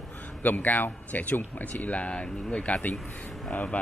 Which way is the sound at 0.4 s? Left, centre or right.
Left.